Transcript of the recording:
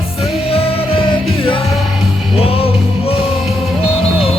아라비아.